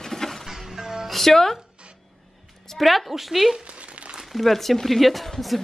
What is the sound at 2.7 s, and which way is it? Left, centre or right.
Speech, centre.